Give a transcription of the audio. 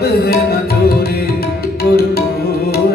ہے نہ چوری گر۔